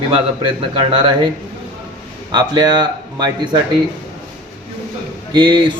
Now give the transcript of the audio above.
मी माझा प्रयत्न करणार आहे. आपल्या माहितीसाठी की.